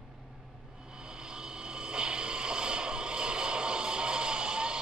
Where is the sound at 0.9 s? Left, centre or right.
Right.